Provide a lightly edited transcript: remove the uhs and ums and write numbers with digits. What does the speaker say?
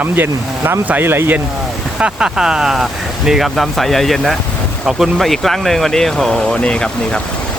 ำเย็น น้ำใสไหลเย็น นี่ครับน้ำใสไหลเย็นนะขอบคุณมาอีกครั้งหนึ่งวันนี้โหนี่ครับนี่ครับ